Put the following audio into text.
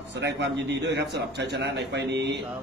แสดงความยินดีด้วยครับสำหรับชัยชนะในไฟต์นี้